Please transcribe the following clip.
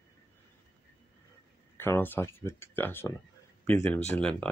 Kanalı takip ettikten sonra bildirim zillerini de